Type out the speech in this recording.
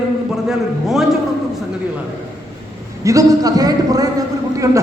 എന്ന് പറഞ്ഞാൽ രോമാഞ്ചമുണർത്തുന്ന സംഗതികളാണ്. ഇതൊക്കെ കഥയായിട്ട് പറയാൻ ഞങ്ങൾക്കൊരു കുട്ടിയുണ്ട്.